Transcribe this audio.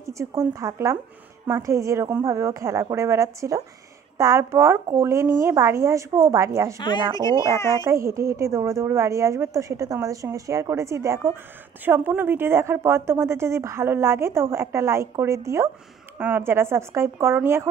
কিছুক্ষণ থাকলাম মাঠে, যেরকমভাবে ও খেলা করে বেড়াচ্ছিল। তারপর কোলে নিয়ে বাড়ি আসবো, ও বাড়ি আসবে না, ও একা একাই হেঁটে হেঁটে দৌড়ে দৌড়ে বাড়ি আসবে। তো সেটা তোমাদের সঙ্গে শেয়ার করেছি। দেখো, সম্পূর্ণ ভিডিও দেখার পর তোমাদের যদি ভালো লাগে তো একটা লাইক করে দিও, আর যারা সাবস্ক্রাইব করোনি এখন।